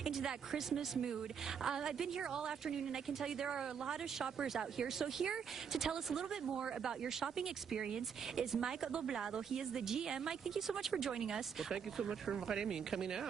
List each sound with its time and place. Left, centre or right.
0.0 s a woman's voice: centre